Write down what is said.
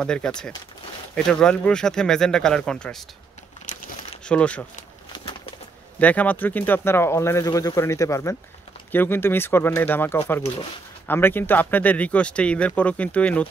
আমাদের কাছে। এটা রয়্যাল ব্লুর সাথে magenta colour contrast, 1600। দেখা মাত্র কিন্তু আপনারা অনলাইনে যোগাযোগ করে নিতে পারবেন, কেউ কিন্তু মিস করবেন না এই ধামাকা অফারগুলো। আমরা কিন্তু আপনাদের রিকোয়েস্টে ঈদের পরও কিন্তু এই নতুন।